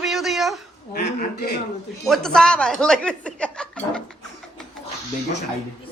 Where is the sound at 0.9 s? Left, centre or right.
Left.